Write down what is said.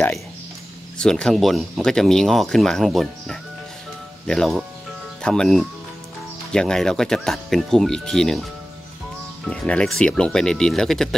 ส่วนข้างบนมันก็จะมีงอกขึ้นมาข้างบนนะ เดี๋ยวเรา ถ้ามัน ยังไงเราก็จะตัดเป็นพุ่มอีกทีหนึ่ง เนี่ยนาเล็กเสียบลงไปในดินแล้วก็จะ